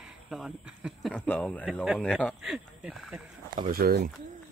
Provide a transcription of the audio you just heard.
ร้อน Lawn, ein Lawn, ja. Aber schön.